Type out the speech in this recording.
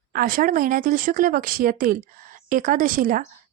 आषाढ महिन्यातील शुक्ल पक्षातील एकादशीला.